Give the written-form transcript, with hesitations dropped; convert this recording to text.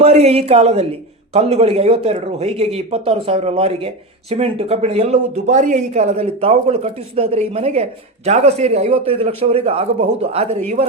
ದುಬಾರಿಯ ಈ ಕಾಲದಲ್ಲಿ ಕಲ್ಲುಗಳಿಗೆ 52, ಹೊಯ್ಗೆಗೆ 26,000, ಲಾರಿಗೆ ಸಿಮೆಂಟ್, ಕಬ್ಬಿಣ ಎಲ್ಲವೂ ದುಬಾರಿಯ ಈ ಕಾಲದಲ್ಲಿ ತಾವುಗಳು ಕಟ್ಟಿಸುವುದಾದರೆ ಈ ಮನೆಗೆ ಜಾಗ ಸೇರಿ 55 ಲಕ್ಷವರೆಗೆ ಆಗಬಹುದು. ಆದರೆ ಇವರ